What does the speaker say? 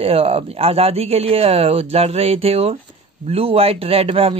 आज़ादी के लिए लड़ रहे थे वो। Blue white red में हम।